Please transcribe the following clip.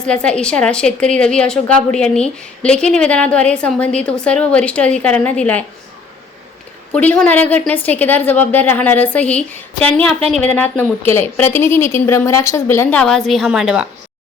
असल्याचा इशारा शेतकरी रवी अशोक गाभुड यांनी लेखी निवेदनाद्वारे संबंधित सर्व वरिष्ठ अधिकाऱ्यांना दिलाय. पुढील होणाऱ्या घटनेस ठेकेदार जबाबदार राहणार असंही त्यांनी आपल्या निवेदनात नमूद केलंय. प्रतिनिधी नितीन ब्रह्मराक्षस, बुलंद आवाज, विहा मांडवा.